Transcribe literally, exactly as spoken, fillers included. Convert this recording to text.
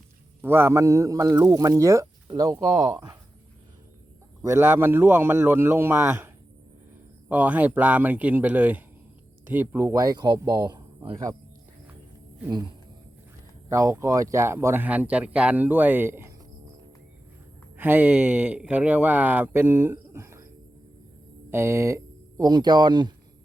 ว่ามันมันลูกมันเยอะแล้วก็ เวลามันร่วงมันหล่นลงมา ก็ให้ปลามันกินไปเลย ที่ปลูกไว้ขอบบ่อนะครับ อืม เราก็จะบริหารจัดการด้วย ให้เขาเรียกว่าเป็น เอ่อวงจร